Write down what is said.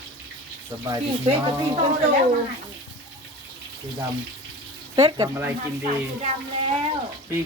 สบายดี ปิ้งเป็ดกับปิ้งเป็นโต สีดำ เป็ดกับ ทำอะไรกินดี ดำแล้ว ปิ้ง